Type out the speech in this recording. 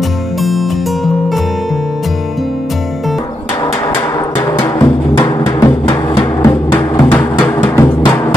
(no speech)